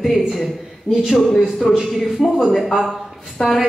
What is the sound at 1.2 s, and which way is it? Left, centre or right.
Speech, centre.